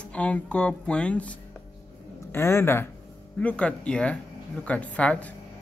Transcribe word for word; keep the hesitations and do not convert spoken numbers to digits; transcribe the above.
Anchor points, and uh, look at here, look at fat.